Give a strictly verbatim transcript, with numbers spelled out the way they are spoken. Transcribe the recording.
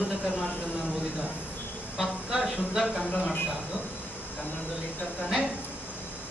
ಕರ್ನಾಟಕದಲ್ಲಿ ನಾನು ಓದಿದ ಪಕ್ಕ ಶುದ್ಧ ಕನ್ನಡ ನಾಟಕ ಅದು. ಕನ್ನಡದಲ್ಲಿ ಇಟ್ಟಂತಾನೆ.